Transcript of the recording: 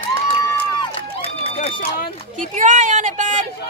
Go, Sean. Keep your eye on it, bud.